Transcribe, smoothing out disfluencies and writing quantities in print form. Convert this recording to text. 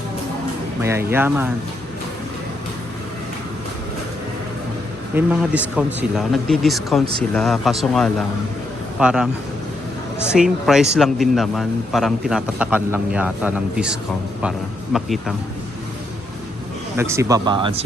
Mayayaman. May mga discount sila. Nagdi-discount sila. Kaso nga lang, parang same price lang din naman. Parang tinatatakan lang yata ng discount para makitang nagsibabaan.